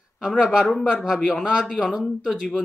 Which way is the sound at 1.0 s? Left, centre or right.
Centre.